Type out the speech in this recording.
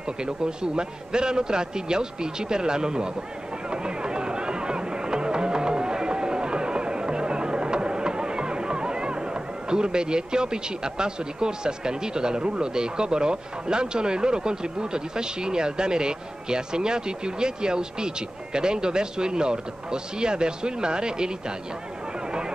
Che lo consuma verranno tratti gli auspici per l'anno nuovo. Turbe di etiopici, a passo di corsa scandito dal rullo dei Koborò, lanciano il loro contributo di fascini al Damerè, che ha segnato i più lieti auspici, cadendo verso il nord, ossia verso il mare e l'Italia.